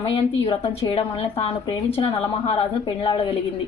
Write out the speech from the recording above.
దమయంతి ఈ వ్రతం చేయడం వలన తాను ప్రేమించిన నలమహారాజును పెళ్లాడగలిగింది.